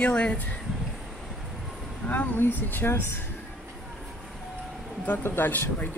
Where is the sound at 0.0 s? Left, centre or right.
Left.